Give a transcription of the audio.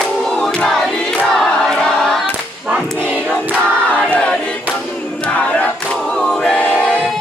വന്നിരുന്നാടടി പുന്നാരപ്പൂവേ.